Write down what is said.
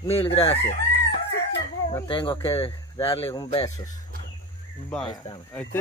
Mil gracias. No tengo que darle un beso. Va. Ahí estamos.